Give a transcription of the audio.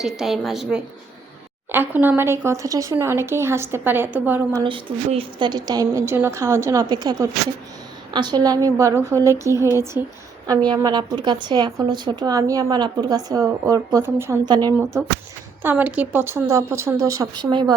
Time আসবে। এখন আমার এই কথাটা শুনে অনেকেই হাসতে পারে, এত বড় মানুষ তবু ইফতারি টাইমের জন্য খাওয়ার জন্য অপেক্ষা করছে। আসলে আমি বড় হলে কি হয়েছি, আমি আমার আপুর কাছে এখনও ছোট, আমি আমার আপুর কাছে ওর প্রথম সন্তানের মতো। তো আমার কি পছন্দ অপছন্দ সবসময়।